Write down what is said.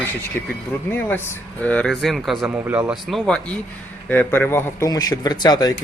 Трішечки підбруднилась, резинка замовлялась нова, і перевага в тому, що дверцята, які